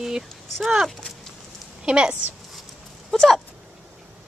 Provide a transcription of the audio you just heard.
What's up? Hey, miss. What's up?